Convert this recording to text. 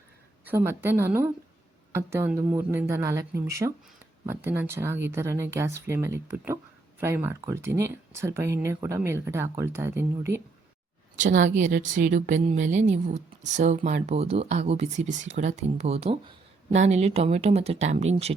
So ಮತ್ತೆ ನಾನು ಮತ್ತೆ ಒಂದು 3ರಿಂದ 4 ನಿಮಿಷ ಮತ್ತೆ ನಾನು ಚೆನ್ನಾಗಿ ಈ ಥರನೇ ಗ್ಯಾಸ್ ಫ್ಲೇಮಲ್ಲಿ ಇಟ್ಬಿಟ್ಟು ಫ್ರೈ ಮಾಡ್ಕೊಳ್ತೀನಿ. ಸ್ವಲ್ಪ ಎಣ್ಣೆ ಕೂಡ ಮೇಲ್ಗಡೆ ಹಾಕ್ಕೊಳ್ತಾ ಇದ್ದೀನಿ ನೋಡಿ. ಚೆನ್ನಾಗಿ ಎರಡು ಸೈಡು ಬೆಂದ ಮೇಲೆ ನೀವು ಸರ್ವ್ ಮಾಡ್ಬೋದು ಹಾಗೂ ಬಿಸಿ ಬಿಸಿ ಕೂಡ ತಿನ್ಬೋದು. ನಾನಿಲ್ಲಿ ಟೊಮೆಟೊ ಮತ್ತು ಟ್ಯಾಮ್ರಿನ್.